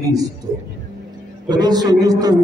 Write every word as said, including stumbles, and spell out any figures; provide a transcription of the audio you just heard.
Cristo. Por eso en estos